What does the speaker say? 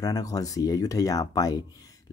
พระนครศรีอยุธยาไป